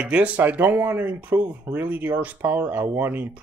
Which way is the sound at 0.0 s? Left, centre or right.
Centre.